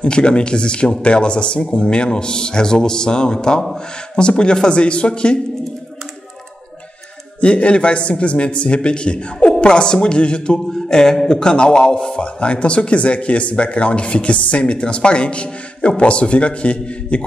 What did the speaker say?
Antigamente existiam telas assim, com menos resolução e tal. Então você podia fazer isso aqui e ele vai simplesmente se repetir. O próximo dígito é o canal alfa. Tá? Então, se eu quiser que esse background fique semi-transparente, eu posso vir aqui e